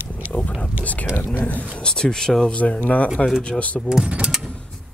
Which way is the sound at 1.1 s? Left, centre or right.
Left.